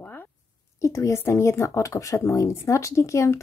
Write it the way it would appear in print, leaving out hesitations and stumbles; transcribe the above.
I tu jestem jedno oczko przed moim znacznikiem.